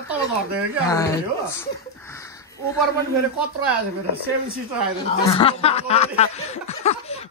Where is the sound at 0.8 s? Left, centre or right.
Centre.